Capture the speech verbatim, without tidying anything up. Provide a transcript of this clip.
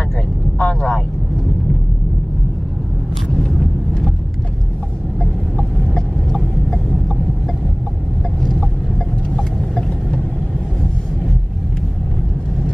Hundred. On right.